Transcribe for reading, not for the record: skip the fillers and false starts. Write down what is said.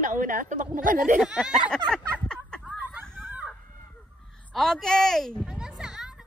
Nauna, tumakbo ka na din. Okay.